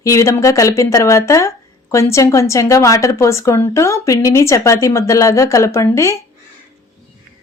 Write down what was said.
ఈ విధంగా కలిపిన తర్వాత కొంచెం కొంచెంగా వాటర్ పోసుకుంటూ పిండిని చపాతీ ముద్దలాగా కలపండి.